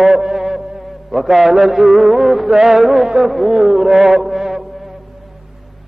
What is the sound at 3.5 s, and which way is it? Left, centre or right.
Music, centre.